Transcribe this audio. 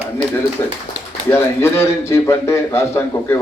అన్నీ తెలుస్తాయి. ఇవాళ ఇంజనీరింగ్ చీఫ్ అంటే రాష్ట్రానికి ఒకే.